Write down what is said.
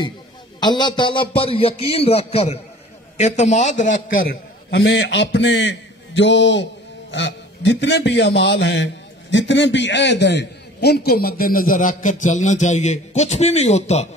अल्लाह ताला पर यकीन रखकर, एतमाद रखकर हमें अपने जो जितने भी अमाल हैं, जितने भी अहद हैं, उनको मद्देनजर रखकर चलना चाहिए। कुछ भी नहीं होता।